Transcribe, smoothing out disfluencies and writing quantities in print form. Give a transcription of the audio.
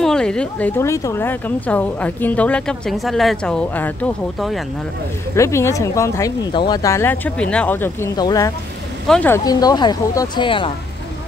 我嚟到呢度呢，咁就見到咧急症室咧就都好多人啊，裏邊嘅情況睇唔到啊，但係咧出邊咧我就見到咧，剛才見到係好多車啊嗱。